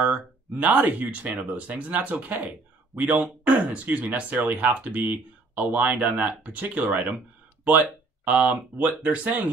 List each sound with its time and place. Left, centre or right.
0.0 s speech: right
8.3 s speech: right